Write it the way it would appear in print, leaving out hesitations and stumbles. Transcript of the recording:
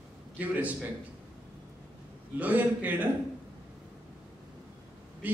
Give respect. Lower cadre, be.